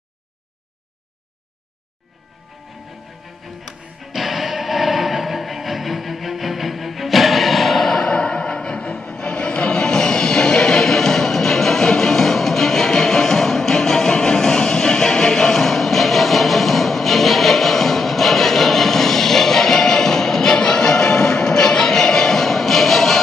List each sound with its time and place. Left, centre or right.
4.0 s music: centre
8.0 s music: left
9.8 s music: left